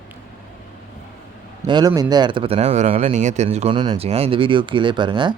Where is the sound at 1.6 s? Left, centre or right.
Centre.